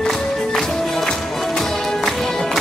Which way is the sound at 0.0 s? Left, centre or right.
Centre.